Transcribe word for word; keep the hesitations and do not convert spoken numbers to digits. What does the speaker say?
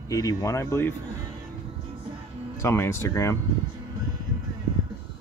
eighty-one, I believe. It's on my Instagram.